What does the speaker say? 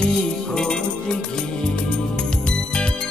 Dighi.